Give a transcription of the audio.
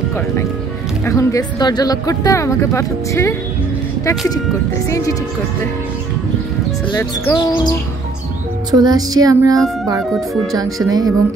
করে নাই। এখন গেস্ট দরজা লক করতে আর আমাকে পাঠাচ্ছে ট্যাক্সি ঠিক করতে, সিএনজি ঠিক করতে। So let's go. চলে আসছি আমরা বারকোড ফুড জাংশনে এবং